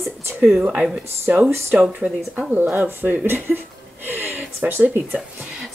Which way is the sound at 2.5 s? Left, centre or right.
Right.